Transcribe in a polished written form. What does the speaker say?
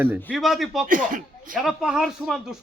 বিবাদী পক্ষ এরা পাহাড় সমান।